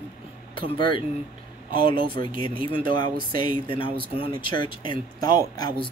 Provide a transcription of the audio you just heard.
converting all over again, even though I was saved and I was going to church and thought I was